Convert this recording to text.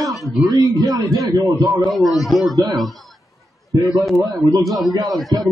Greene County Tech. You want to talk it over on fourth down. Can't blame that. We looks like we got a couple.